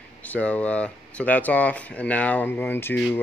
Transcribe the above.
So that's off, and now I'm going to